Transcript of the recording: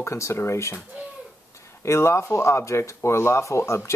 Consideration. A lawful object or lawful object.